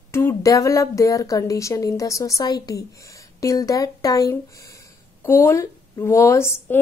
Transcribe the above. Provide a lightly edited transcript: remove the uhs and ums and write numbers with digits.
to develop their condition in the society. Till that time, Kol was